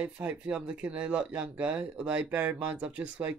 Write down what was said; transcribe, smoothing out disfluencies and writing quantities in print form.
Hopefully I'm looking a lot younger, although bear in mind I've just woken